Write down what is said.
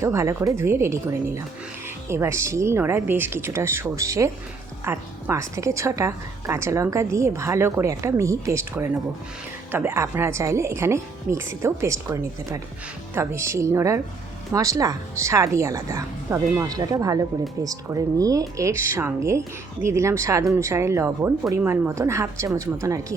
ভালো করে ধুয়ে রেডি করে নিলাম। এবার শিল নোড়ায় বেশ কিছুটা সর্ষে আর 5 থেকে 6টা কাঁচা লঙ্কা দিয়ে ভালো করে একটা মিহি পেস্ট করে নেব। তবে আপনারা চাইলে এখানে মিক্সিতেও পেস্ট করে নিতে পারেন, তবে শিল নোড়ার মশলা স্বাদই আলাদা। তবে মশলাটা ভালো করে পেস্ট করে নিয়ে এর সঙ্গে দিয়ে দিলাম স্বাদ অনুসারে লবণ, পরিমাণ মতন হাফ চামচ মতন আর কি।